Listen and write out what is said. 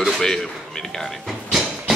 Europee o americane.